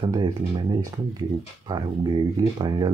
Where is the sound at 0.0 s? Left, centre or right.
Centre.